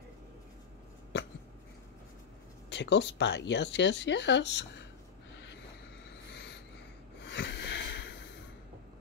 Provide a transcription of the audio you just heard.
Tickle spot. Yes, yes, yes.